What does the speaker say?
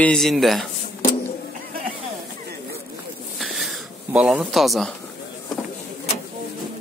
Benzinda. Baloni toza.